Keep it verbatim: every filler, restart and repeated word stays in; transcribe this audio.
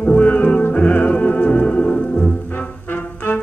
Will tell.